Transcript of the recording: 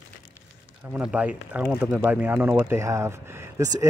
I don't want to bite. I don't want them to bite me. I don't know what they have. This